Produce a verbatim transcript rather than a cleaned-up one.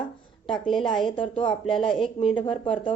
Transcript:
टाकलेला आहे, तर तो आपल्याला एक मिनिटभर परतव.